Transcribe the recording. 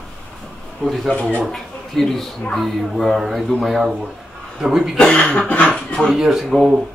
All this type of work. Here is where I do my artwork. That we began 4 years ago.